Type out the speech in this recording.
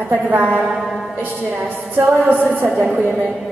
A tak vám ešte raz z celého srdca ďakujeme.